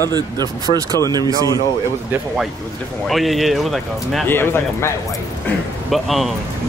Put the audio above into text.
The first color that we seen. No, it was a different white. It was a different white. Oh yeah, it was like a matte. Yeah, it was like a matte white. But.